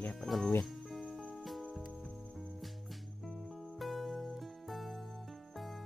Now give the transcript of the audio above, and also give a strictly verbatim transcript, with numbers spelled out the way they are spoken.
Ghép vẫn còn nguyên.